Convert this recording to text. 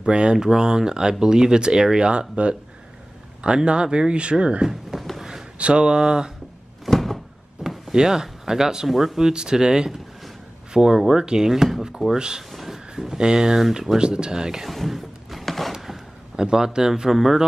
Brand wrong. I believe it's Ariat, but I'm not very sure. So, yeah, I got some work boots today for working, of course. And where's the tag? I bought them from